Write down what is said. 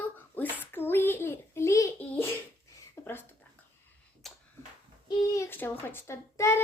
У склі і ну, просто так. І якщо ви хочете дерево,